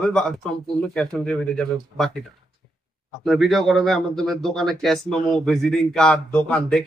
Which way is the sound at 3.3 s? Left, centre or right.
Centre.